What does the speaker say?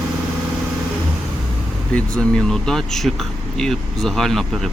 Під заміну датчик і загальна.